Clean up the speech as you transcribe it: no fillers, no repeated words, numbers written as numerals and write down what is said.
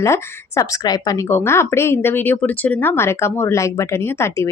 Subscribe பண்ணிக்கோங்க. அப்படியே இந்த வீடியோ பிடிச்சிருந்தா மறக்காமல் ஒரு லைக் பட்டனையும் தட்டி.